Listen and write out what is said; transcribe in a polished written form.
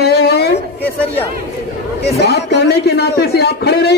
केसरिया बात करने के नाते से आप खड़े रहिए।